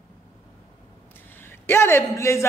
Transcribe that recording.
Il y a les